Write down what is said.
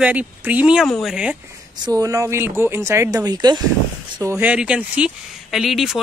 Very premium over here. So now we'll go inside the vehicle. So here you can see LED.